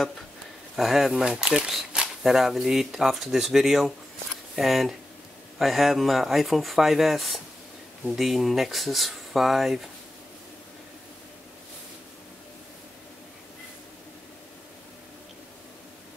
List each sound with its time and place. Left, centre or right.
0.7 s speech: centre